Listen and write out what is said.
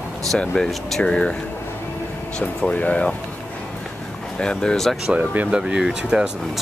Sand beige interior, 740iL. And there's actually a BMW 2000.